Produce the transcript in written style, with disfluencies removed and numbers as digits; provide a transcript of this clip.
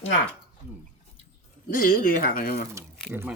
น่ะ ดี ดีหักอันนี้มา เก็บมา